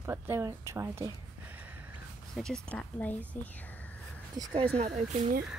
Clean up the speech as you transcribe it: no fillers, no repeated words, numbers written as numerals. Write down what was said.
But they won't try to. They're just that lazy. This guy's not open yet.